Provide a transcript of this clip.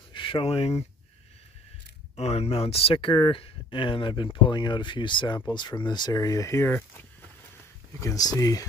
Showing on Mount Sicker, and I've been pulling out a few samples from this area here. You can see